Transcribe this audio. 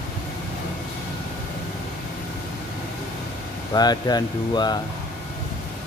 Badan 2.